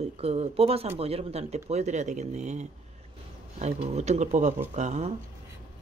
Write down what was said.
뽑아서 한번 여러분들한테 보여드려야 되겠네. 아이고, 어떤 걸 뽑아볼까?